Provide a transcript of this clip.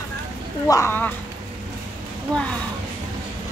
哇！哇！